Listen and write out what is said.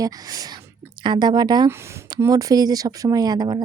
আদা বাটা, মোর ফ্রিজে সবসময় আদা বাটা।